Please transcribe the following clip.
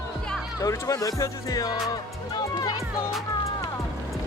자, 우리 좀만 넓혀주세요. 고생했어.